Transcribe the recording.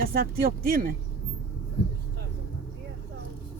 Yasak yok değil mi?